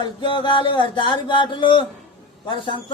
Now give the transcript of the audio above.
ఉద్యోగాలు, వారి దారి బాటలు, వారి.